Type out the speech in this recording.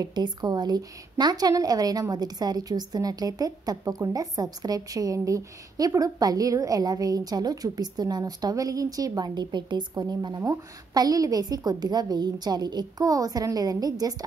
పెట్టేసుకోవాలి. నా ఛానల్ ఎవరైనా మొదటిసారి చూస్తున్నట్లయితే తప్పకుండా సబ్స్క్రైబ్ చేయండి. ఇప్పుడు పల్లీలు ఎలా వేయించాలో చూపిస్తున్నాను. స్టవ్ వెలిగించి బండి పెట్టేసుకొని మనము పల్లీలు వేసి కొద్దిగా వేయించాలి. ఎక్కువ అవసరం లేదండి, జస్ట్.